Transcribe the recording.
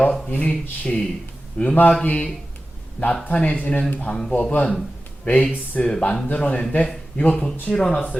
In which 음악이 나타내지는 방법은 makes 만들어낸데 이거 도치 일어났어요.